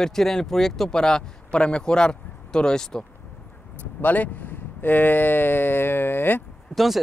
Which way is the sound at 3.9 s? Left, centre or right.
Left.